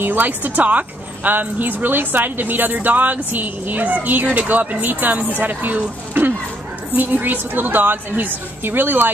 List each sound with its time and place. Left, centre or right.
0.0 s speech: right